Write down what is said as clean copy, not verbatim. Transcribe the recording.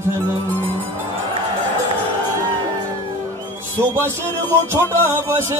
সুবাসের গো ছোটা বাসে।